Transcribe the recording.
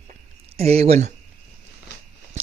Bueno.